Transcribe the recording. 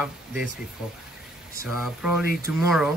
This before. So probably tomorrow.